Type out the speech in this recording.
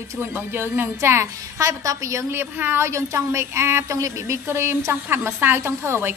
ជ្រួញរបស់យើងនឹងចា។ ហើយបន្ទាប់ពីយើងលាបហើយ យើងចង់ make up ចង់លាប BB cream ចង់ផាត់ម្សៅ ចង់ធ្វើអ្វី។